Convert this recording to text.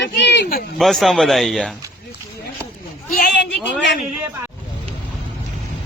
બસ, આમ બધા આવી ગયા. KING king.